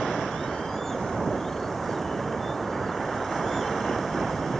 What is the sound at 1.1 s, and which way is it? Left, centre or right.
Vehicle, centre.